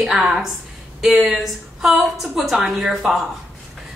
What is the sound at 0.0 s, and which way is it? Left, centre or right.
Speech, centre.